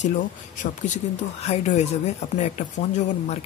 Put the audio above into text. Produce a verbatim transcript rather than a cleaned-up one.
ছিল সব কিছু কিন্তু হাইড হয়ে যাবে। আপনার একটা ফোন যখন মার্কেট।